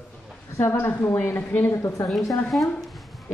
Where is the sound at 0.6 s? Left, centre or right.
Left.